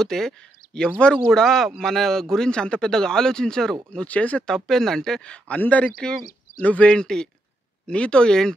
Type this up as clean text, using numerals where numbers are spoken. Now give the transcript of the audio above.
పోతే ఎవ్వరు కూడా మన గురించి అంత పెద్దగా ఆలోచించరు. నువ్వు చేసే తప్పేందంటే అందరికీ నువ్వేంటి, నీతో ఏంటి.